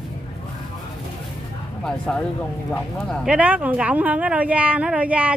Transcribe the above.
Mà sợi còn rộng đó nè. Cái đó còn rộng hơn cái đôi da nữa, đôi da.